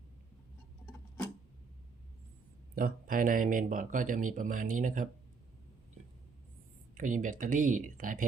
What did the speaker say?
เนาะภายในเมนบอร์ดก็จะมีประมาณนี้นะครับ ก็มีแบตเตอรี่สายแพ